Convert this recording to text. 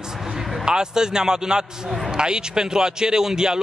Astăzi ne-am adunat aici pentru a cere un dialog.